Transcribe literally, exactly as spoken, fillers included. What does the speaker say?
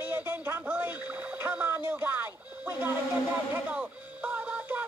Is incomplete. Come on, new guy. We gotta get that pickle for the